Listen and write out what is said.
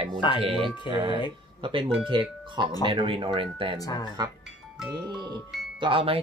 Mooncake ก็เป็น mooncake ของ Mandarin Oriental นะครับ นี่ก็เอามาให้